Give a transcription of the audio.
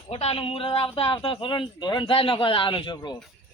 ખોટાનું મુહૂર્ત આવતા આવતા ધોરણ ધોરણ થાય નકો આનું છોકરો.